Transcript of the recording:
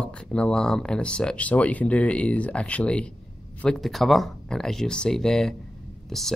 An alarm and a search. So what you can do is actually flick the cover, and as you'll see there, the